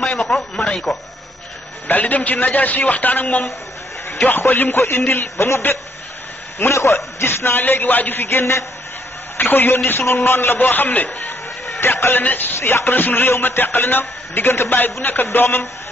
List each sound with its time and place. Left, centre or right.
0.1 s a man's voice: centre; by 7.6 s left
7.6 s a man's voice: left
11.8 s a man's voice: left
12.5 s a man's voice: left